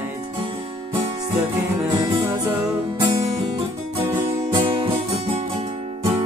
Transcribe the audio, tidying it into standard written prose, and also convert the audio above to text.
Stuck in a puzzle.